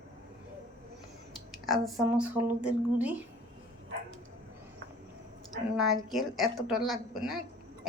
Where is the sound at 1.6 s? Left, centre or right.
Centre.